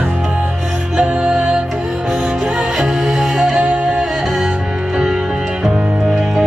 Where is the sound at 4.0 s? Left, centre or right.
Centre.